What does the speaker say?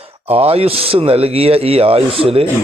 ആയുസ് നൽകിയ ഈ ആയുസ്സിൽ.